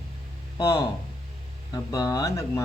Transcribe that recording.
Oh. Aba, nagma.